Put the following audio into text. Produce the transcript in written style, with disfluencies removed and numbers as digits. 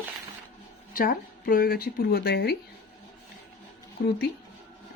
4, प्रयोगाची पूर्वतयारी. कृती.